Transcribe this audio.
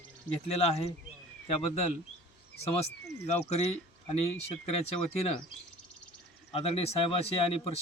घेतलेला आहे. त्याबद्दल समस्त गावकरी आणि शेतकऱ्याच्या वतीनं आदरणीय साहेबाचे आणि.